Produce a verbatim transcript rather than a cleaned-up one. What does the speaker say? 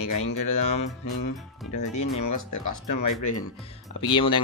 ඒක අයින් කරලා දාමු. ඊට පස්සේ තියෙන්නේ මොකක්ද? Custom vibration. අපි කියමු දැන්.